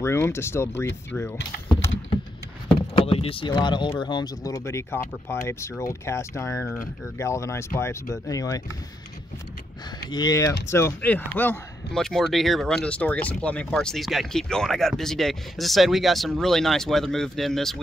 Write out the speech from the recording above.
Room to still breathe through. Although you do see a lot of older homes with little bitty copper pipes or old cast iron or galvanized pipes, but anyway. Yeah, so, well, much more to do here, but run to the store, get some plumbing parts. These guys keep going. I got a busy day. As I said, we got some really nice weather moved in this week.